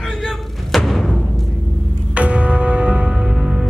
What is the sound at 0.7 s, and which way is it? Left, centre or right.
Music, centre.